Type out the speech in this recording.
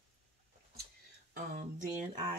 Then I